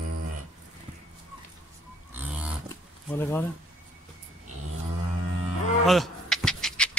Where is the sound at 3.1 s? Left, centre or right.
Centre.